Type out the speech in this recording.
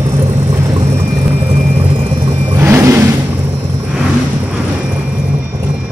(no speech)